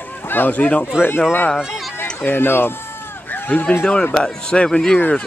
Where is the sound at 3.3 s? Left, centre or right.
Left.